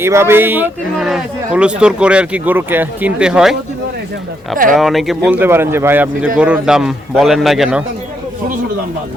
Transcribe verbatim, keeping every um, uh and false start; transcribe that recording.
এভাবেই হুলস্থুল করে আর কি গরু কে- কিনতে হয়। আপনারা অনেকে বলতে পারেন যে ভাই, আপনি যে গরুর দাম বলেন না কেন?